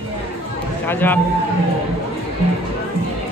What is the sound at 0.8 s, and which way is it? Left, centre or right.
Speech, centre.